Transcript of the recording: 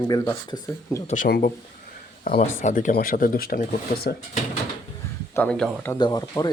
Bell বাজতেছে, যত সম্ভব আমার সাদিক আমার সাথে দুষ্টামি করতেছে। তো আমি গাওয়াটা দেওয়ার পরে।